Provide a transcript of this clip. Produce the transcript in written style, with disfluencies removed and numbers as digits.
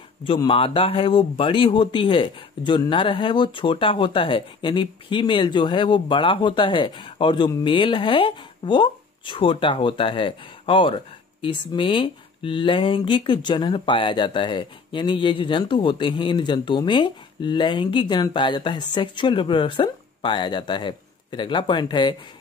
जो मादा है वो बड़ी होती है, जो नर है वो छोटा होता है, यानी फीमेल जो है वो बड़ा होता है और जो मेल है वो छोटा होता है। और इसमें लैंगिक जनन पाया जाता है, यानी ये जो जंतु होते हैं इन जंतुओं में लैंगिक जनन पाया जाता है, सेक्सुअल रिप्रोडक्शन पाया जाता है। फिर अगला पॉइंट है,